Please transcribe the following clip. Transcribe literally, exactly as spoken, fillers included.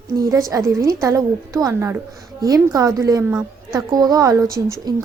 నీరజ్ అది విని తల ఊపుతూ అన్నాడు. ఏం కాదులేమ్మా, తక్కువగా ఆలోచించు. ఇంకా.